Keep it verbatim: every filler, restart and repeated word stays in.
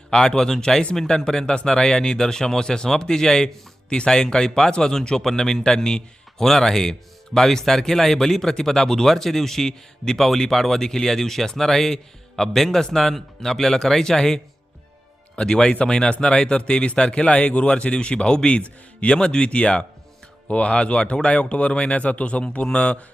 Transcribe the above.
आठ वाजून चाळीस मिनिटांपर्यंत असणार आहे आणि दर्श अमावस्या समाप्ती जी आहे ती सायंकाळी पाच वाजून चोपन्न मिनिटांनी होणार आहे. बावीस तारखेला आहे बलिप्रतिपदा, बुधवारच्या दिवशी. दीपावली पाडवा देखील या दिवशी असणार आहे. अभ्यंग स्नान आपल्याला करायचे आहे. दिवाळीचा महिना असणार आहे. तर तेवीस तारखेला आहे गुरुवारच्या दिवशी भाऊबीज, यमद्वितीया. हो, हा जो आठवडा आहे ऑक्टोबर महिन्याचा तो संपूर्ण.